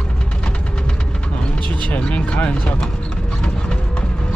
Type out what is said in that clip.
那我们去前面看一下吧。